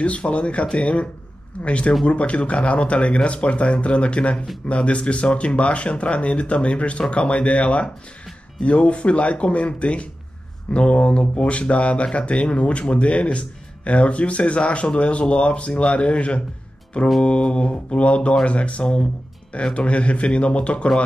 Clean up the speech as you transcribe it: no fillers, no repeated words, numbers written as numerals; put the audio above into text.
Isso, falando em KTM, a gente tem o grupo aqui do canal no Telegram, você pode estar entrando aqui na descrição aqui embaixo e entrar nele também pra gente trocar uma ideia lá. E eu fui lá e comentei no post da KTM, no último deles, o que vocês acham do Enzo Lopes em laranja pro Outdoors, né? Que são, eu tô me referindo ao motocross.